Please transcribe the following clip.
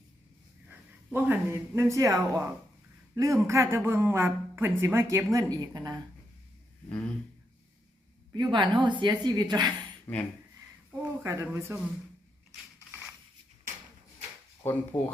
ว่าหันนี่น้ำเสียเอาออก ลืมค่าตะเบิงว่าเพิ่นสิมาเก็บเงินอีกอะนะ อืม อยู่บ้านเฮาเสียชีวิตหลาย แม่น โอ้ค่ะท่านผู้ชม คนผู้